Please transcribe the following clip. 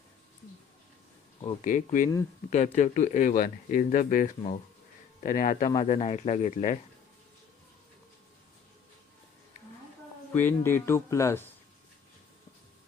Okay, queen capture to a1 is the best move. त्याने आता माझा नाईटला घेतला आहे. Queen d2 plus.